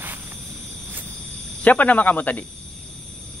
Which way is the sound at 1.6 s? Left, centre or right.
Left.